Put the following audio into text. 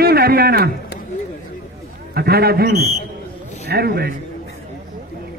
Haryana, Akhara Jind, Nehru.